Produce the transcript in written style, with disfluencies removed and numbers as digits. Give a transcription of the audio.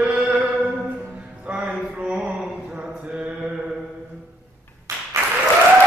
In fronte a te.